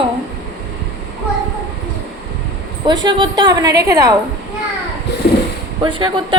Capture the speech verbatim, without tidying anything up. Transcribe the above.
পরিষ্কার করতে হবে না, রেখে দাও। পরিষ্কার করতে।